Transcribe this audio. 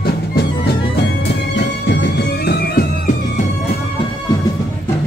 (no speech)